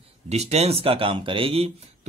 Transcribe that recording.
Distance का काम करेगी।